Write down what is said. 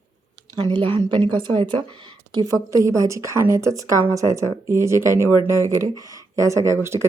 आणि लहानपणी कसं व्हायचं की फक्त ही भाजी खाण्याचंच काम असायचं, हे जे काही निवडणं वगैरे या सगळ्या गोष्टी.